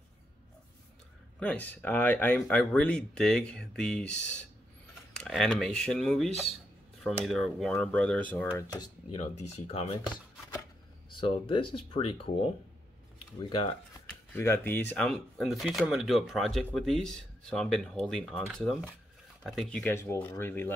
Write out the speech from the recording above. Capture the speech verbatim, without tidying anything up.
Nice. I, I, I really dig these animation movies from either Warner Brothers or just, you know, D C Comics. So this is pretty cool. We got we got these. I'm in the future I'm gonna do a project with these. So I've been holding on to them. I think you guys will really like.